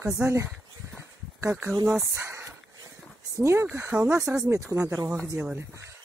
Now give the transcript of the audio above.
Показали, как у нас снег, а у нас разметку на дорогах делали.